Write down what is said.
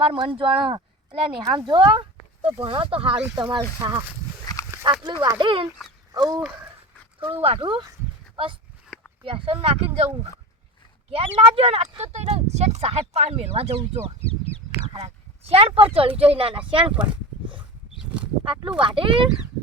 માર મન જોણ એટલે નેહામ જો તો ભણો તો સારું તમારું. હા, આટલું વાઢીને આવું થોડું વાઢું, બસ વ્યસન નાખીને જવું. ઘેર ના જો ને આજ તો એને શેઠ સાહેબ પાન મેળવા જવું. જો શેણ પર ચડી જોઈ, ના ના, શેણ પર આટલું વાઢી.